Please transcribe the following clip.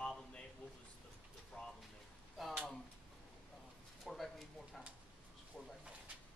Problem there? What was the problem there? Quarterback needs more time. It's quarterback fault.